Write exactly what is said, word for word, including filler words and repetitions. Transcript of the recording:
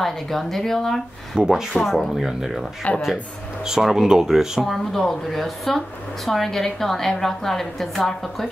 Gönderiyorlar. Bu başvuru formu- formunu gönderiyorlar. Evet. Okey. Sonra bunu dolduruyorsun. Formu dolduruyorsun. Sonra gerekli olan evraklarla birlikte zarfa koyup.